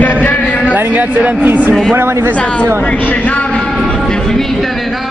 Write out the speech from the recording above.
La ringrazio tantissimo, buona manifestazione. Definite le navi.